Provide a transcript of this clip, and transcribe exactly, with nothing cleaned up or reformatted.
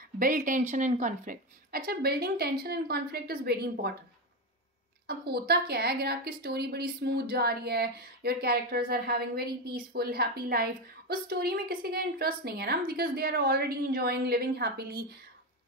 Build tension and conflict. अच्छा, building tension and conflict is very important. अब होता क्या है, अगर आपकी स्टोरी बड़ी स्मूथ जा रही है, your characters are having very peaceful happy life, उस स्टोरी में किसी का इंटरेस्ट नहीं है ना, because they are already enjoying living happily.